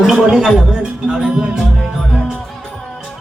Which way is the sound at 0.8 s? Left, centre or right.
Centre.